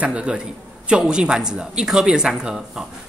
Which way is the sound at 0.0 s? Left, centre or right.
Centre.